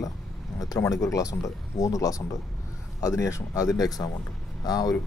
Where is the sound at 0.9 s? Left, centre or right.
Left.